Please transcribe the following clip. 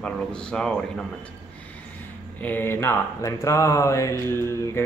Para lo que se usaba originalmente. Nada, la entrada del que